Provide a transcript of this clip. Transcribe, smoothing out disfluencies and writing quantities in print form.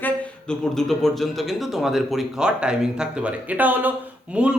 দুপুর 2টো পর্যন্ত কিন্তু তোমাদের পরীক্ষা হওয়ার টাইমিং থাকতে পারে। এটা হলো মূল।